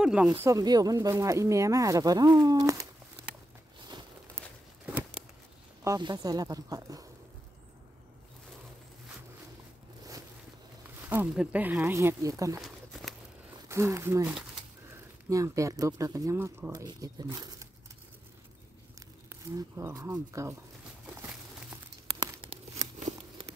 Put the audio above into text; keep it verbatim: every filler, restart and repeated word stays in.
หม่องส้มวิวมันเบิ่งว่าอีแม่มาแล้วบ่เนาะ อ้อมไปใส่ละบัดข่อย อ้อมขึ้นไปหาเห็ดอีกก่อน เมื่อย ย่างแปดลบแล้วก็ยังมาพออีกอยู่ตัวนี้ มาพอห้องเก่า